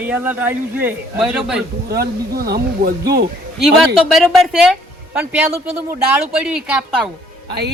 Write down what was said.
Alert આવ્યું છે. બરોબર. ધોરણ બીજું ને હમું બધું. ઈ વાત તો બરોબર છે, પણ પેલું પેલું હું ડાળું પડ્યું ઈ કાપતા આવું. આ.